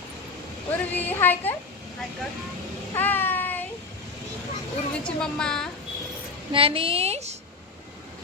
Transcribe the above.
उर्वी, हाय कर. हाय कर. हाय. उर्वीची मम्मा, ज्ञानेश.